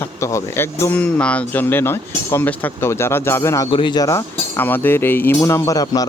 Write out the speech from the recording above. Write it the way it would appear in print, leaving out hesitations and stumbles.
থাকতে হবে, একদম না জানলে নয়, কম বেশ থাকতে হবে। যারা যাবেন আগ্রহী যারা, আমাদের এই ইমো নাম্বারে আপনারা।